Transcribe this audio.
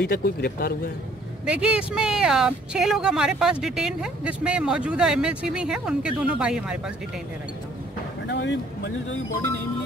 अभी तक कोई गिरफ्तार हुआ है? देखिए, इसमें 6 लोग हमारे पास डिटेन है, जिसमें मौजूदा एमएलसी भी हैं, उनके दोनों भाई हमारे पास डिटेन है right now. Madam, अभी मंजू की बॉडी नहीं मिली।